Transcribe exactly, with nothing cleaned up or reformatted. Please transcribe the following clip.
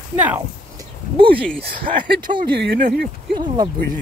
Now, bougies. I told you, you know, you, you love bougies.